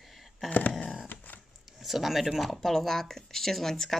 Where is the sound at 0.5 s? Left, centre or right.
Left.